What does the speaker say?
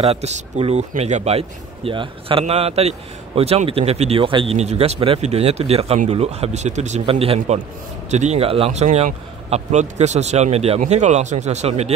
310 MB ya. Karena tadi Ojang bikin kayak video kayak gini juga, sebenarnya videonya tuh direkam dulu, habis itu disimpan di handphone. Jadi nggak langsung yang upload ke sosial media. Mungkin kalau langsung sosial media.